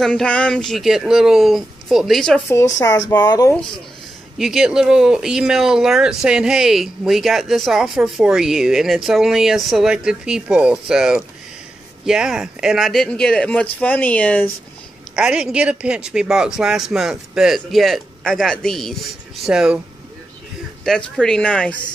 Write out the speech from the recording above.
Sometimes you get little, these are full-size bottles. You get little email alerts saying, hey, we got this offer for you, and it's only a selected people. So, yeah. And I didn't get it. And what's funny is I didn't get a PinchMe box last month, but yet I got these. So, that's pretty nice.